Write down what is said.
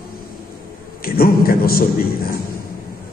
Que nunca nos olvida.